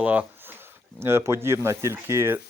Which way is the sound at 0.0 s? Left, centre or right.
Centre.